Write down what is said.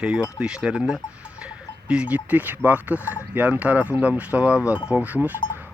Şey yoktu işlerinde. Biz gittik baktık. Yan tarafında Mustafa abi var, komşumuz.